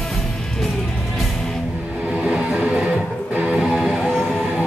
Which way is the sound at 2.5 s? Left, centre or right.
Centre.